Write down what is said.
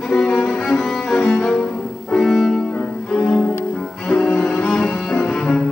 (no speech)